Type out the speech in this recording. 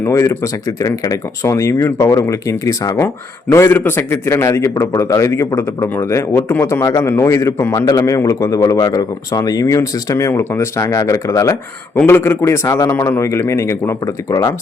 நோய் எதிர்ப்பு சக்தி திறன் கிடைக்கும். ஸோ அந்த இம்யூன் பவர் உங்களுக்கு இன்க்ரீஸ் ஆகும். நோய் எதிர்ப்பு சக்தி திறன் அதிகப்படுத்தப்படும் பொழுது ஒட்டுமொத்தமாக அந்த நோய் எதிர்ப்பு மண்டலமே உங்களுக்கு வந்து வலுவாக இருக்கும். ஸோ அந்த இம்யூன் சிஸ்டமே உங்களுக்கு வந்து ஸ்ட்ராங்காக இருக்கிறதால உங்களுக்கு இருக்கக்கூடிய சாதாரணமான நோய்களுமே நீங்கள் குணப்படுத்திக் கொள்ளலாம்.